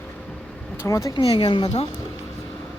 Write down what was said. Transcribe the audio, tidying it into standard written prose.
Otomatik niye gelmedi o?